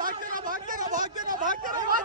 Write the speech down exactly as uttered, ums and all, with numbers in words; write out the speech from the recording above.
भागते रहो, भागते रहो, भागते रहो, भागते रहो।